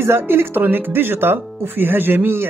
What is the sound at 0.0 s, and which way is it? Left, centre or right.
Speech, right.